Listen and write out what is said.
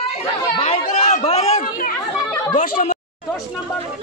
বাইরে 10 নম্বর। 10 নম্বর।